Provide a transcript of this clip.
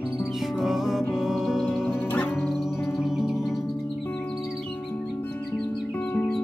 Trouble.